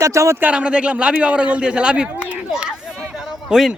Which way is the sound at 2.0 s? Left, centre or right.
Right.